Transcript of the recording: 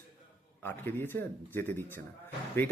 আটকে দিয়েছে, যেতে দিচ্ছে না। তো এটা।